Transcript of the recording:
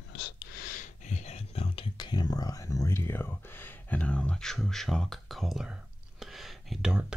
A head-mounted camera and radio, and an electroshock collar. A dart.